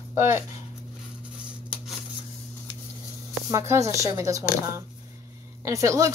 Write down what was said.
But my cousin showed me this one time. And if it looks